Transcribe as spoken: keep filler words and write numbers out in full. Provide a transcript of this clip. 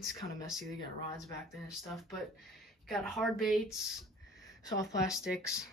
It's kind of messy. They got rods back there and stuff, but you got hard baits, soft plastics.